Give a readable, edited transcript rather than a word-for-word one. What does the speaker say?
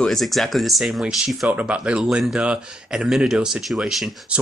Is exactly the same way she felt about the Linda and Amenadiel situation. So